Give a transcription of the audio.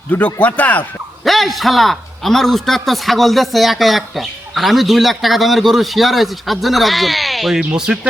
দুটো কথা আছে। এই শালা, আমার উস্তাদ তো ছাগল দিচ্ছে একা একটা, আর আমি 2 লাখ টাকা দামের গরুর শেয়ার হয়েছি 7 জনের একজন। ওই মসজিদ।